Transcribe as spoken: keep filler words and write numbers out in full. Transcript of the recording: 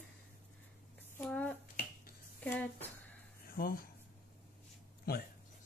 trois, quatre. Oh. Ouais.